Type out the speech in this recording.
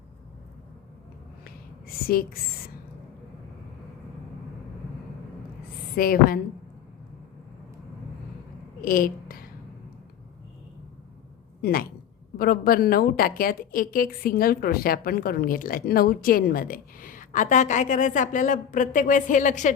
6, 7, 8, 9. बरोबर 9 टाक्यात एक एक सिंगल क्रोशे आपण करून घेतला 9 चेनमध्ये. आता काय करायचं आपल्याला, प्रत्येक वेळेस हे लक्ष.